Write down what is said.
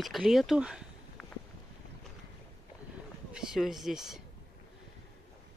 К лету. Все здесь.